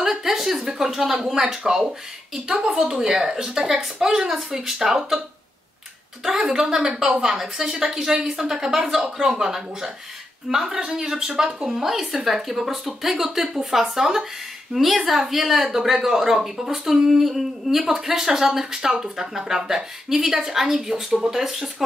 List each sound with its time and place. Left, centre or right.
0.0 s a sound: centre
1.6 s speech: right
6.2 s speech: centre